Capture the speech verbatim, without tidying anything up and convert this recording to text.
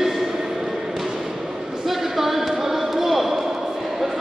The second time I want more.